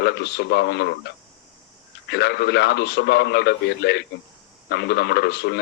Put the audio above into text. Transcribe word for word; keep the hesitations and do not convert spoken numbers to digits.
ദുസ്വഭാവങ്ങളുണ്ടാവും. യഥാർത്ഥത്തിൽ ആ ദുസ്വഭാവങ്ങളുടെ പേരിലായിരിക്കും നമുക്ക് നമ്മുടെ റസൂലിനെ.